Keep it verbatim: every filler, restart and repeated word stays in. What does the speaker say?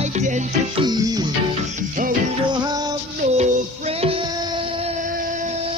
Identity. And we don't have no friend.